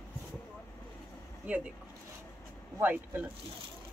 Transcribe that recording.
ये देखो white colour की।